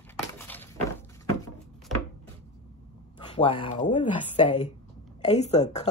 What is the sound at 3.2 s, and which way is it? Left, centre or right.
A woman's voice, centre.